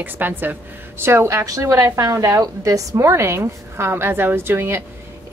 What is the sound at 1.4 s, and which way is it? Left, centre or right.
A woman's voice, right.